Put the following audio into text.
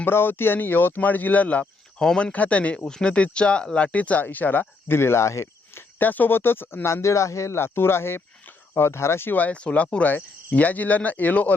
अमरावती आणि यवतमाळ जिल्ह्याला हवामान खात्याने उष्णतेच्या लाटेचा इशारा दिलेला आहे. त्यासोबतच नांदेड आहे, लातूर आहे, धाराशिव आहे, सोलापूर आहे, या जिल्ह्यांना येलो.